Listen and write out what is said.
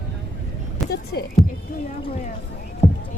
যাচ্ছে। একটু ইয়া হয়ে আছে।